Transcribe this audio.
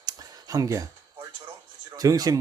한 개. 정신.